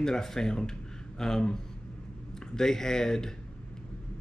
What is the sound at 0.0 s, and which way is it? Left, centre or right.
Speech, centre.